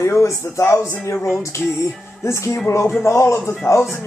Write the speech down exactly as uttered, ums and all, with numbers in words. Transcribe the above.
You is the thousand-year-old key. This key will open all of the thousand.